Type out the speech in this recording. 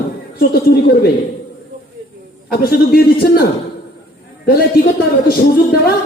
চোর তো চুরি করবেই। আপনি সুযোগ দিয়ে দিচ্ছেন না, তাহলে কি করতে হবে? ওকে সুযোগ দেওয়া।